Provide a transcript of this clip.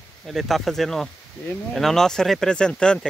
Ele tá fazendo. Ele é o nosso representante.